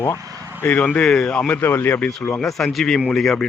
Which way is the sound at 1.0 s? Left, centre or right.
Centre.